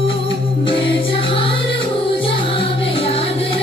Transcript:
मैं जहाँ रहूँ जहाँ मैं याद।